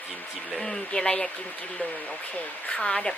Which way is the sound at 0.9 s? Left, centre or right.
Left.